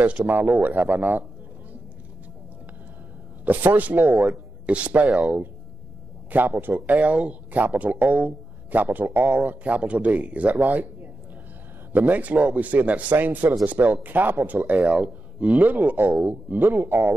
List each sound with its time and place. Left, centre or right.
0.0 s speech: centre
3.4 s speech: right
11.9 s speech: right